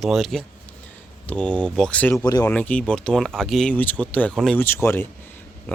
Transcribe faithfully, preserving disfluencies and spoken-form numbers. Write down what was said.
তোমাদেরকে। তো বক্সের উপরে অনেকেই বর্তমান আগে ইউজ করতো, এখনও ইউজ করে।